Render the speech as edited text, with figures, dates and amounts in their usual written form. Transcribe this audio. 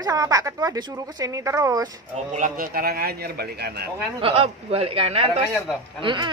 Sama Pak Ketua disuruh ke sini terus. Oh, pulang ke Karanganyar balik kanan. Oh, nganu toh. Oh, balik kanan terus. Karanganyar toh.